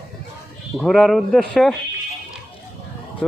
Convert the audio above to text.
ঘোরার উদ্দেশ্যে। তো।